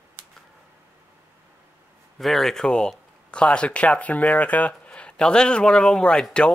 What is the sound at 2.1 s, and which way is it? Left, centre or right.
Speech, centre.